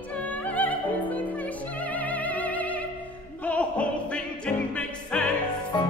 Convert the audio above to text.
Death is a cliché. The whole thing didn't make sense.